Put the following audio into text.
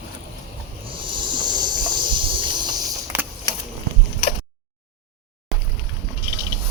(no speech)